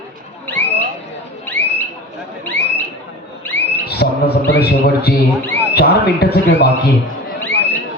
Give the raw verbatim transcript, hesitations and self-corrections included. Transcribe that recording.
सामना संपला, शेवटची चार मिनिटाचा खेळ बाकी आहे.